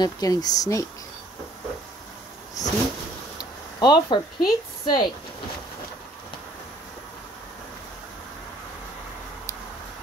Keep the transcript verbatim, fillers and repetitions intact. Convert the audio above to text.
Up getting snake. See? Oh, for Pete's sake!